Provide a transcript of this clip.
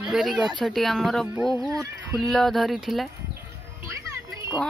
Berry ଗଛଟି ଆମର ବହୁତ ଫୁଲ ଧରିଥିଲା। କ'ଣ?